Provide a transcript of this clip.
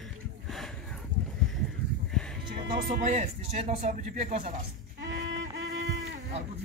Jeszcze jedna osoba jest, jeszcze jedna osoba będzie biegła za was. Albo.